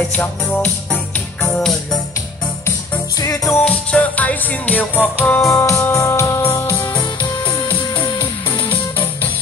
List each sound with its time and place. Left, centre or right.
0.1 s music: centre
3.2 s music: left
3.6 s music: centre
5.4 s music: left
8.5 s music: left